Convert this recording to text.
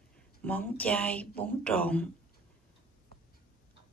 Món chay bún trộn.